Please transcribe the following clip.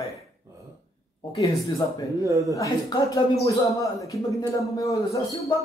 وكيهز les appels. حيت بقات la mémorisation كيما قلنا، la mémorisation.